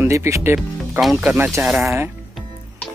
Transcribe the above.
Sandeep step count करना चाह रहा है।